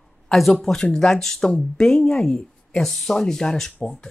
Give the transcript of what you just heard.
As oportunidades estão bem aí, é só ligar as pontas.